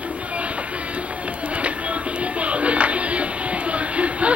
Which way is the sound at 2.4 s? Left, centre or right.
Right.